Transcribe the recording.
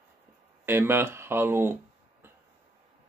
En mä haluu.